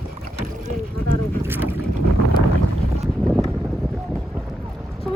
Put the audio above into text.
우린 바다로 간다.